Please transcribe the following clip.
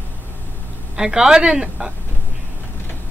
I got an.